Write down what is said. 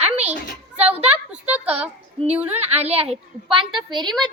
आम्ही 14 पुस्तकं निवडून आले आहेत. उपांत्य फेरीमध्ये.